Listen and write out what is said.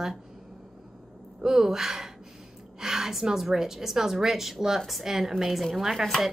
Ooh, it smells rich. It smells rich, luxe, and amazing. And like I said,